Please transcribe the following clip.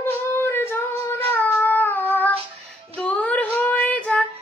আবর্জনা দূর হয়ে যাক।